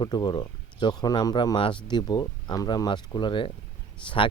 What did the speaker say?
ছোট বড়। যখন আমরা মাছ দিব, আমরা মাছগুলোরে।